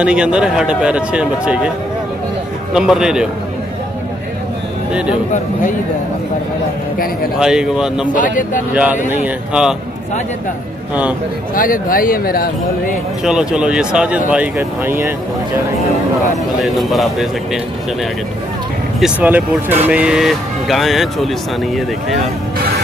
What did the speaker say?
के अंदर हड पैर अच्छे हैं बच्चे के। नंबर दे दो, दे दो भाई के बाद नंबर याद नहीं है। हाँ हाँ, साजिद भाई है मेरा मौलवी। चलो चलो, ये साजिद भाई के भाई हैं और कह रहे हैं कि भले नंबर आप दे सकते हैं। चलें आगे। इस वाले पोर्शन में ये गाय हैं चोलिस्तानी, ये देखें आप।